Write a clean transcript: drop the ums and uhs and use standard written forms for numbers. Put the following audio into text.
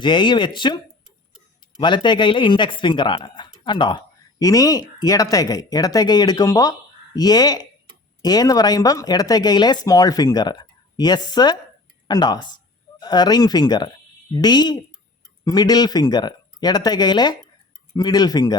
ജെയും എച്ചും വലത്തെ കൈയിലെ ഇൻഡെക്സ് ഫിംഗറാണ്, കണ്ടോ? ഇനി ഇടത്തെ കൈ എടുക്കുമ്പോൾ എ എന്ന് പറയുമ്പം ഇടത്തെ കൈയിലെ small finger, S കണ്ടോ ring finger, D middle finger, ഇടത്തെ കൈയിലെ മിഡിൽ ഫിംഗർ.